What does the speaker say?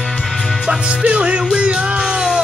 But still here we are.